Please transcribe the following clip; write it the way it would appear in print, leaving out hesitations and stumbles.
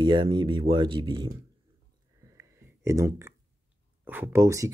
Biwajibihim. Et donc, faut pas aussi.